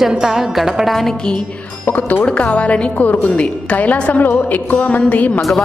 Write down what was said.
రోజంతా గడపడానికి ఒక తోడు కావాలని కోరుకుంది. కైలాసంలో ఎక్కువ మంది మగవారు.